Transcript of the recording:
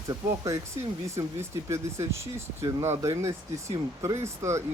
Це Poco X7 8256 на Dimensity 7300.